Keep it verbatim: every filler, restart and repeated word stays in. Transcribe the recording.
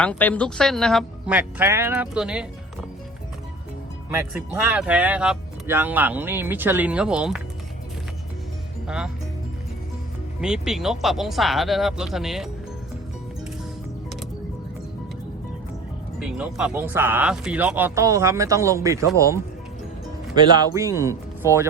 ยางเต็มทุกเส้นนะครับ แม็กแท้นะครับตัวนี้ แม็กสิบห้าแท้ครับ ยางหลังนี่มิชลินครับผม ฮะ มีปีกนกปรับองศาด้วยนะครับรถคันนี้ ปีกนกปรับองศา ฟรีล็อกออโต้ครับ ไม่ต้องลงบิดครับผม เวลาวิ่งโฟจะ